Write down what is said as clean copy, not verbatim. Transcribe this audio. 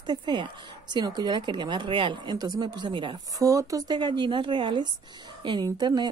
Fea, sino que yo la quería más real. Entonces me puse a mirar fotos de gallinas reales en internet.